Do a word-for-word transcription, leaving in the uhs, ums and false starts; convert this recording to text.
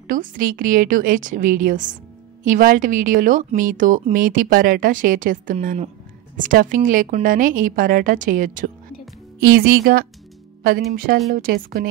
To Sri Creative H videos. ఇవాల్టి వీడియోలో మీతో మేతి పరాటా షేర్ చేస్తున్నాను. స్టఫింగ్ లేకుండానే ఈ పరాటా చేయొచ్చు. ఈజీగా పది నిమిషాల్లో చేసుకునే.